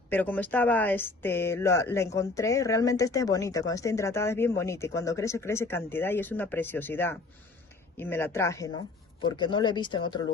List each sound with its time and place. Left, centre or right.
0.1 s speech: centre